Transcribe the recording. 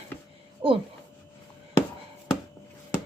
Un.